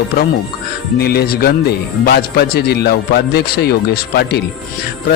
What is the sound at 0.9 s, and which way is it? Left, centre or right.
Speech, left.